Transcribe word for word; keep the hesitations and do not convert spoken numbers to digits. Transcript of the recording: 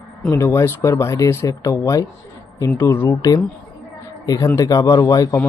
Y square বাইরে এসে একটা Y into root M, এখান থেকে আবার ওয়াই কমন।